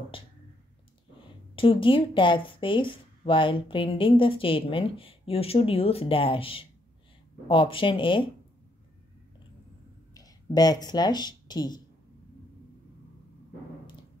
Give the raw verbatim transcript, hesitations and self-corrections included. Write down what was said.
To give tab space while printing the statement, you should use dash. Option A, backslash T.